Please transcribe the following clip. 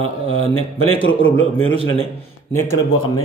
Nekk ba léegi club Europe la, mais Russie la ne, nekk club boo xam ne.